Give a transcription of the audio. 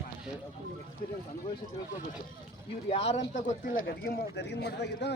Experience ಅನುಭವಿಸಿ ತಿಳ್ಕೊಬೇಕು. ಇವ್ರು ಯಾರಂತ ಗೊತ್ತಿಲ್ಲ. ಗದಗಿನ ಮಠದಾಗಿದ್ದ.